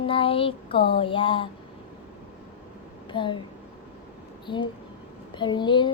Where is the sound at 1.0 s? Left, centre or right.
Centre.